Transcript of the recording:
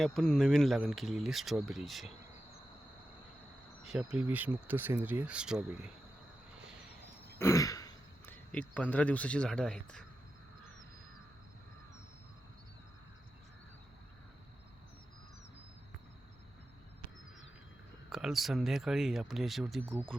आपण नवीन लागण केलेली स्ट्रॉबेरीची. ही आपली विषमुक्त सेंद्रिय स्ट्रॉबेरी. एक 15 दिवसाची झाडं आहेत. काल संध्याकाळी आपण याच्यावरती गोकृपा.